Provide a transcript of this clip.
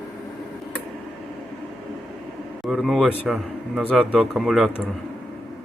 Вернулася назад до акумулятора.